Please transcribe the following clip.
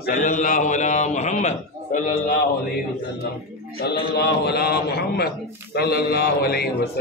ஸல்லல்லாஹு அலா முஹம்மத் ஸல்லல்லாஹு அலைஹி வஸல்லம். ஸல்லல்லாஹு அலா முஹம்மத் ஸல்லல்லாஹு அலைஹி வஸல்லம்.